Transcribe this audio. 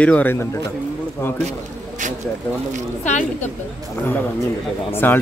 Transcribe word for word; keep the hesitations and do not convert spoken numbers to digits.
പേര് പറയുന്നുണ്ട് കേട്ടോ. നോക്ക്. Salt.